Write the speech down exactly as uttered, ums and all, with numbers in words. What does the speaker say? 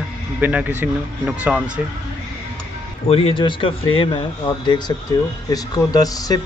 बिना किसी नुकसान से। और ये जो इसका फ्रेम है आप देख सकते हो, इसको दस से।